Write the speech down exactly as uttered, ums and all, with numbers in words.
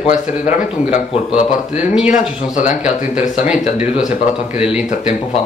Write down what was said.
Può essere veramente un gran colpo da parte del Milan. Ci sono stati anche altri interessamenti, addirittura si è parlato anche dell'Inter tempo fa.